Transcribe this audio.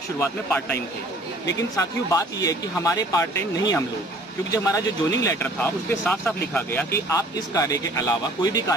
शुरुआत में part time थे, लेकिन साथियों बात यह है कि हमारे पार्ट टाइम नहीं हम लोग, क्योंकि जब हमारा जो ज्वाइनिंग लेटर था उस पर साफ साफ लिखा गया कि आप इस कार्य के अलावा कोई भी कार्य।